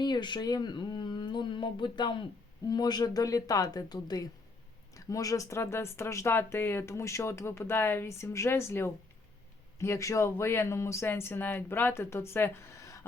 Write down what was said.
Що їм, ну, мабуть, там може долітати туди. Може страждати, тому що от випадає вісім жезлів. Якщо в воєнному сенсі навіть брати, то це.